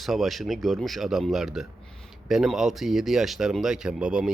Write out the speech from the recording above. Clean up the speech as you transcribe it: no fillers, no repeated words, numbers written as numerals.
Savaşı'nı görmüş adamlardı. Benim 6-7 yaşlarımdayken babamın